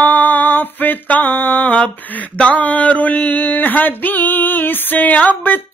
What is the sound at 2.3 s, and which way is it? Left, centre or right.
Female singing, left.